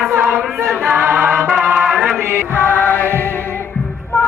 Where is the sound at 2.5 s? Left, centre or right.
Left.